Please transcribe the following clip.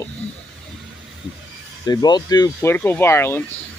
They both do political violence.